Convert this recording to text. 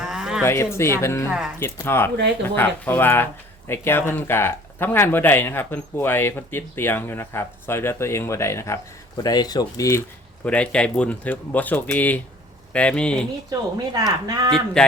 เพื่อ FC เพิ่น ค่ะ คิดฮอด ผู้ใดก็บ่ นะครับ อยาก เพราะว่าไอ้แก้วเพิ่นกะทำงานบ่ได้นะครับ เพิ่นป่วยเพิ่นติดเตียงอยู่นะครับซอยเหลือตัวเองบ่ได้นะครับ ผู้ใดโชคดี ผู้ใดใจบุญถือบ่โชคดี แต่มี มีโจกมีดาบน้ำ จิตใจ